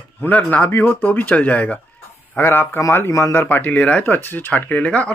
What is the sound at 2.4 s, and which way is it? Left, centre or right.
Speech, left.